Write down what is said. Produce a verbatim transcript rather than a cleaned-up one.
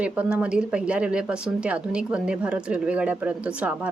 त्रेपन्नमधील पहिल्या रेल्वेपासून ते आधुनिक वंदे भारत रेल्वेगाड्यापर्यंतचा.